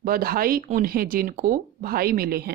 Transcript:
बधाई उन्हें जिनको भाई मिले हैं।